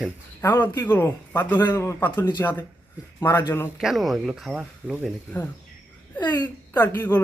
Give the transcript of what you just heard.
এখন কি করবো, বাধ্য হয়ে পাথর নিচে হাতে মারার জন্য। কেন, এগুলো খাওয়ার লোভে নাকি? হ্যাঁ, এই আর কি করবো।